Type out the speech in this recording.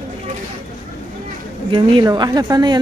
جميلة وأحلى فنية.